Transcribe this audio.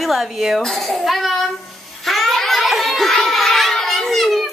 We love you. Hi, Mom. Hi.